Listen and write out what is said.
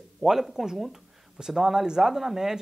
Olha para o conjunto, você dá uma analisada na média.